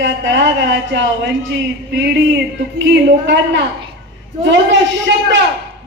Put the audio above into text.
तळागाळाच्या वंचित, पीडित, दुःखी लोकांना जो जो शब्द.